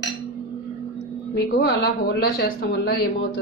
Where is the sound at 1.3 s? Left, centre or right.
Left.